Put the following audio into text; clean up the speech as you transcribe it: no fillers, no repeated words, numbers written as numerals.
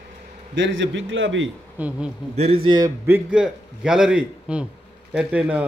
There is a big lobby. There is a big gallery at in.